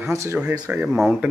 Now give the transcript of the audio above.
यहाँ से जो है इसका ये माउंटेन।